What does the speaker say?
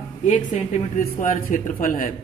1 centimetre square क्षेत्रफल है।